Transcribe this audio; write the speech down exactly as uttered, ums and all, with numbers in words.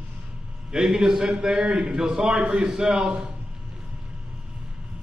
Yeah, you can just sit there, you can feel sorry for yourself.